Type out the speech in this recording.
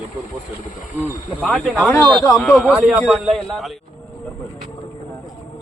80 post எடுத்துட்டோம். இல்ல, பார்த்தேன். ஆனா வந்து 50 போஸ்ட். காளியாப்பான்ல எல்லாம்.